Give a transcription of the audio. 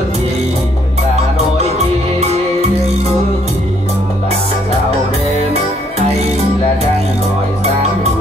Gì mình ta đôi chim, ước gì là sao đêm hay là trăng rồi sáng.